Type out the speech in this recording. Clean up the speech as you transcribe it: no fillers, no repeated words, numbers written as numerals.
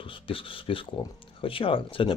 з піском. Хоча це не